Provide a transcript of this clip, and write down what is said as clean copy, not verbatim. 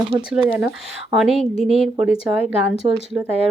হচ্ছিলো যেন অনেক দিনের পরিচয়। গান চলছিল, তাই আর।